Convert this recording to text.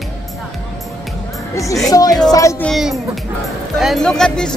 This is so exciting. And look at this.